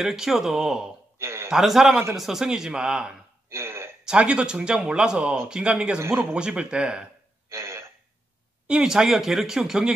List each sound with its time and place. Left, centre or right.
0.0 s speech: centre
1.1 s a sound: right
1.5 s speech: centre
3.4 s a sound: right
4.0 s speech: centre
7.4 s throat clearing: right
8.6 s speech: centre